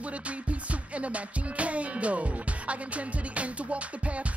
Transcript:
With a three-piece suit and a matching Kango. I intend to the end to walk the path.